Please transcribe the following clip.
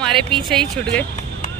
हमारे पीछे ही छूट गए।